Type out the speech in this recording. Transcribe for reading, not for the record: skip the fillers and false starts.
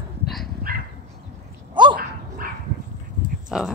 Oh! Oh.